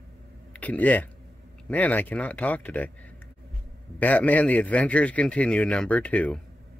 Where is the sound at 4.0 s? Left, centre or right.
Centre.